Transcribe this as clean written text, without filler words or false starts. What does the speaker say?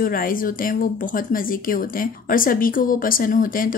जो राइस होते हैं वो बहुत मज़े के होते हैं और सभी को वो पसंद होते हैं। तो।